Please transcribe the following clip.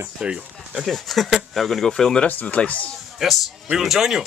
There you go. Okay. Now we're going to go film the rest of the place. Yes, we will join you.